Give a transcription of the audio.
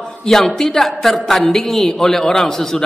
yang tidak tertandingi oleh orang sesudah.